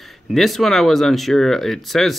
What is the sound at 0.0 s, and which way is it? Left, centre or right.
Speech, centre.